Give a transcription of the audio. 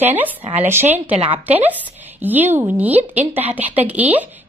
tennis، علشان تلعب تنس، you need، انت هتحتاج إيه؟